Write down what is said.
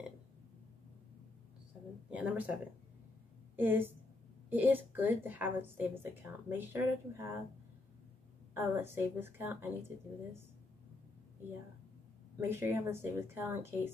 Seven. Yeah, number 7 is it is good to have a savings account. Make sure that you have a savings account. I need to do this. Yeah. Make sure you have a savings account in case.